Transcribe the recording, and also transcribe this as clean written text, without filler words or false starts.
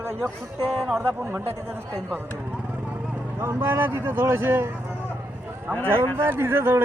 एक सुट्टे आणि अर्धा पाऊण घंटा त्याच्यातच टाइमपास होते. जाऊन पाय ना तिथं थोडेसे, जाऊन पाय तिथं थोडे.